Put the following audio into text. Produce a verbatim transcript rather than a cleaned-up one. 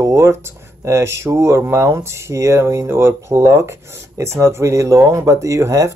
Short uh, shoe or mount here, I mean, or plug. It's not really long, but you have